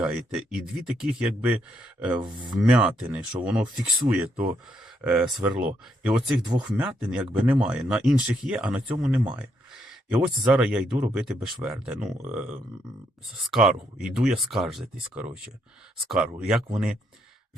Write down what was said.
І дві таких якби вмятини, що воно фіксує то сверло. І оцих двох вмятин якби немає. На інших є, а на цьому немає. І ось зараз я йду робити Beschwerde, ну, скаргу. Йду я скаржитись, коротше, скаргу. Як вони.